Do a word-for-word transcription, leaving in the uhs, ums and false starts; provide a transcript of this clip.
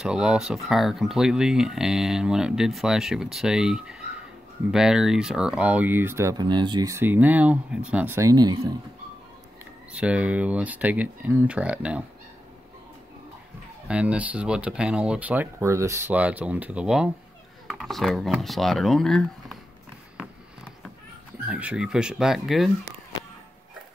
A loss of power completely, and when it did flash, it would say batteries are all used up, and as you see now, it's not saying anything. So let's take it and try it now. And this is what the panel looks like where this slides onto the wall. So we're gonna slide it on there. Make sure you push it back good.